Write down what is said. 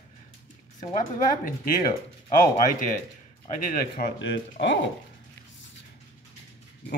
So what happened here? Oh, I did a cut this. Oh.